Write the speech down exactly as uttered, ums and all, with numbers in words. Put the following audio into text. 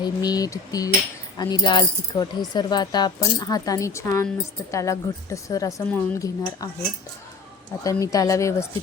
मीठ, तीळ आणि लाल तिखट हे सर्व आता आपण हाताने छान मस्त त्याला घट्टसर असं मळून घेणार आहोत. आता मी त्याला व्यवस्थित.